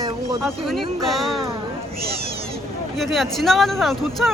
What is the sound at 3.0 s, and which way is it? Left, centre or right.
Speech, centre.